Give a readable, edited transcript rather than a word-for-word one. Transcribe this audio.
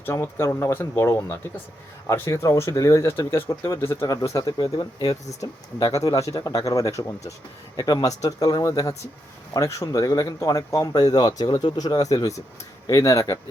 চমৎকার ওড়না পাচ্ছেন, বড় ওড়না, ঠিক আছে। আর সেক্ষেত্রে অবশ্যই ডেলিভারি চার্জটা বিকাশ করতে হবে, ড্রেসের টাকা ড্রেস হাতে পেয়ে দেবেন। এই হচ্ছে সিস্টেম। ঢাকাতে হলে 80 টাকা, ঢাকার বাইরে 150। একটা মাস্টার্ড কালারের মধ্যে দেখাচ্ছি, অনেক সুন্দর। এগুলো কিন্তু অনেক কম প্রাইসে দেওয়া হচ্ছে, এগুলো 1400 টাকা সেল হয়েছে এই নায়রা কাট।